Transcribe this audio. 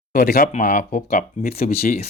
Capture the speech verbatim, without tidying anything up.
สวัสดีครับ มาพบกับ Mitsubishi.